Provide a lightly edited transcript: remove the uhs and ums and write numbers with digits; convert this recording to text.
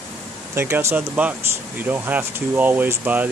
Think outside the box. You don't have to always buy